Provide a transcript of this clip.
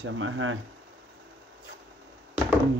Xem mã 2.